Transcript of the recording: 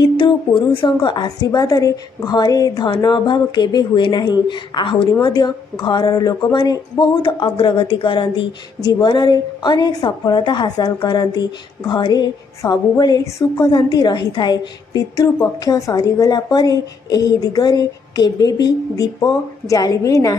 ପିତୃପୁରୁଷଙ୍କ ଆଶୀର୍ବାଦରେ ଘରେ ଧନ ଅଭାବ କେବେ ହୁଏ ନାହିଁ। ଆହୁରି ମଧ୍ୟ ଘରର ଲୋକମାନେ ବହୁତ ଅଗ୍ରଗତି କରନ୍ତି, ଜୀବନରେ ଅନେକ ସଫଳତା ହାସଲ କରନ୍ତି, ଘରେ ସବୁବେଳେ ସୁଖ ଶାନ୍ତି ରହିଥାଏ। ପିତୃପକ୍ଷ ସରିଗଲା ପରେ ଏହି ଦିଗରେ କେବେ ବି ଦୀପ ଜାଳିବେ ନାହିଁ।